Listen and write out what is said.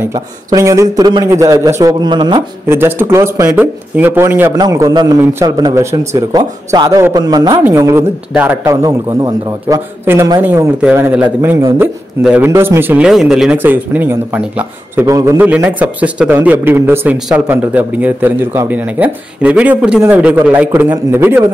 பண்ணிக்கலாம். ஸோ நீங்கள் வந்து திரும்ப நீங்கள் ஜஸ்ட் ஓப்பன் பண்ணோம்னா இதை ஜஸ்ட் க்ளோஸ் பண்ணிட்டு இங்கே போனீங்க அப்படின்னா உங்களுக்கு வந்து அந்த இன்ஸ்டால் பண்ண வெர்ஷன்ஸ் இருக்கும். ஸோ அதை ஓப்பன் பண்ணால் நீங்கள் உங்களுக்கு வந்து டேரெக்டாக வந்து உங்களுக்கு வந்து வந்துடும். ஓகேவா? ஸோ இந்த மாதிரி நீங்கள் உங்களுக்கு தேவையானது எல்லாத்தையுமே நீங்கள் வந்து இந்த விண்டோஸ் மிஷின்லேயே இந்த லினக்ஸை யூஸ் பண்ணி நீங்கள் வந்து பண்ணிக்கலாம். ஸோ இப்போ உங்களுக்கு வந்து லினக்ஸ் சப்சிஸ்டத்தை வந்து எப்படி விண்டோஸில் இன்ஸ்டால் பண்ணுறது அப்படிங்கிறது தெரிஞ்சிருக்கும் அப்படின்னு நினைக்கிறேன். இந்த வீடியோ பிடிச்சிருந்தா வீடியோக்கு ஒரு லைக் கொடுங்க. இந்த வீடியோ வந்து